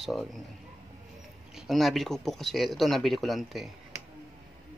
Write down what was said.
So, ang nabili ko po kasi, ito nabili ko lang ito eh.